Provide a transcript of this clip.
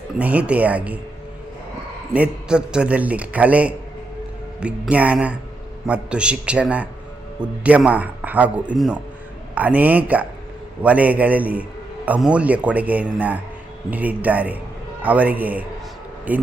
ಸ್ನೇಹಿತೆಯಾಗಿ, ನೇತೃತ್ವದಲ್ಲಿ ಕಲೆ, ವಿಜ್ಞಾನ ಮತ್ತು ಶಿಕ್ಷಣ, ಉದ್ಯಮ ಹಾಗೂ ಇನ್ನೂ ಅನೇಕ ವಲಯಗಳಲ್ಲಿ ಅಮೂಲ್ಯ ಕೊಡುಗೆಯನ್ನು ನೀಡಿದ್ದಾರೆ. ಅವರಿಗೆ.